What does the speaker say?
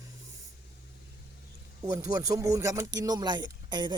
อ้วนท้วนสมบูรณ์ครับ มันกินนมไหลไอ้